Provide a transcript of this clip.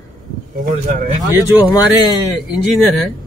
जा रहे हैं। ये जो हमारे इंजीनियर है।